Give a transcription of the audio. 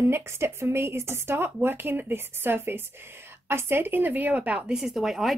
The next step for me is to start working this surface. I said in the video about this is the way I